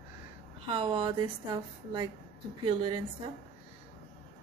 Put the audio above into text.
how all this stuff, like to peel it and stuff.